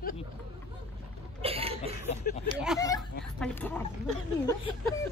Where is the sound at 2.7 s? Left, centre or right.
Centre.